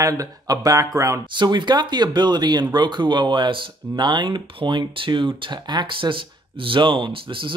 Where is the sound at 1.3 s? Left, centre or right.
Right.